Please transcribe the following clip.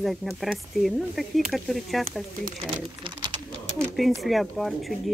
Обязательно простые, но такие, которые часто встречаются. Вот принц Леопард чудесный.